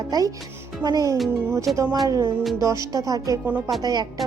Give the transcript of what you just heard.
পাতায় মানে হচ্ছে তোমার 10টা থাকে, কোনো পাতায় একটা।